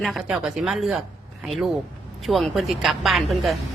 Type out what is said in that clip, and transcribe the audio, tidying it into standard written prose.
นะเขาเจ้าก็สิมาเลือกให้ลูก ช่วงเพิ่นสิกลับบ้านเพิ่นก็